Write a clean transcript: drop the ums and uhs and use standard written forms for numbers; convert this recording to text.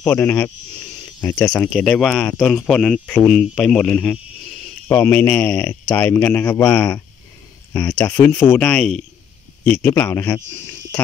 โพดนะครับ จะสังเกตได้ว่าต้นข้าวโพดนั้นพรุนไปหมดเลยนะครับ ก็ไม่แน่ใจเหมือนกันนะครับว่า จะฟื้นฟูได้ อีกหรือเปล่านะครับ ถ้า